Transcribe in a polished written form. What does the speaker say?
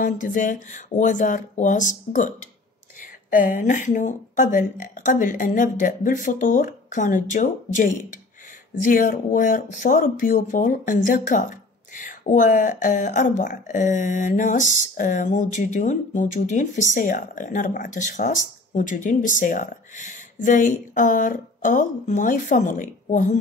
And the weather was good. نحن قبل أن نبدأ بالفطور كان الجو جيد. There were four people in the car. وأربع ناس موجودين في السيارة، يعني أربعة أشخاص موجودين بالسيارة. They are all my family. وهم.